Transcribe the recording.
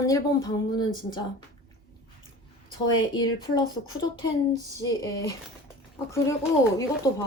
일본 방문은 진짜 저의 일 플러스 쿠조텐 씨의. 아, 그리고 이것도 봐.